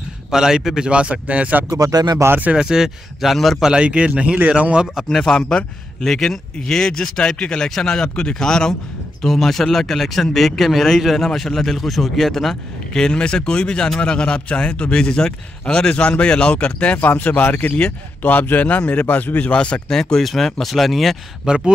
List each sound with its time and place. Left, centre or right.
0.3 s a man's voice: centre
2.5 s speech: centre
3.8 s speech: right
5.1 s a man's voice: centre; by 19.5 s left
19.5 s a man's voice: left; by 21.2 s centre
21.5 s a man's voice: centre